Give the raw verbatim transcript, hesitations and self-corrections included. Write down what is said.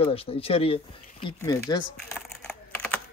Arkadaşlar içeriye itmeyeceğiz.